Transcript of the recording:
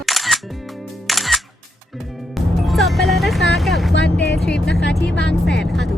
จบไปแล้วนะคะกับ one day trip นะคะที่บางแสนค่ะทุก